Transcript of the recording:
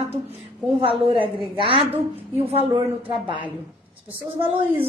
Com valor agregado e o valor no trabalho. As pessoas valorizam.